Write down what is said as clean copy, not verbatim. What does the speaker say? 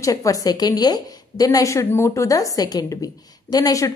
Check for second A, then I should move to the second B. Then I should